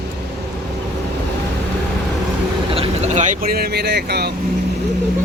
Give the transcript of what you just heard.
রায় পরিবারের মেয়েরা খাও।